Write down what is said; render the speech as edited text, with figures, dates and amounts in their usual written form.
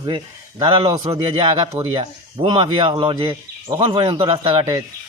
ধারালো অস্ত্র দিয়ে যে আঘাত করিয়া ভূমাফিয়া হলো যে এখন পর্যন্ত রাস্তাঘাটে।